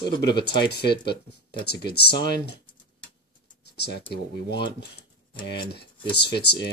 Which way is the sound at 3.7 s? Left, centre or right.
Left.